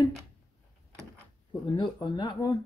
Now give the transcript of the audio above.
Put the nut on that one.